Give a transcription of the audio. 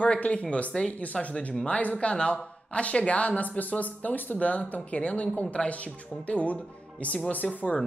Clique em gostei, isso ajuda demais o canal a chegar nas pessoas que estão estudando, que estão querendo encontrar esse tipo de conteúdo. E se você for